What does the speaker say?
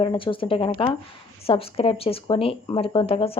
ఎవరైనా చూస్తుంటే కనుక సబ్స్క్రైబ్ చేసుకొని మరికొంతగా.